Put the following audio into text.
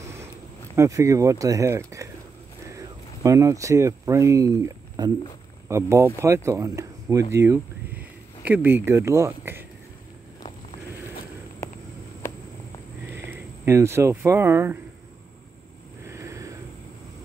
I figured, what the heck? Why not see if bringing a ball python with you could be good luck. And so far,